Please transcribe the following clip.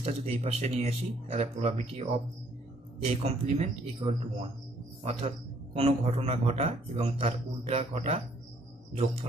যদি এই পাশে নিয়ে আসি, তাহলে probability of A complement equal to 1, অর্থাৎ কোনো ঘটনা ঘটা এবং তার উল্টা ঘটা যোগফল।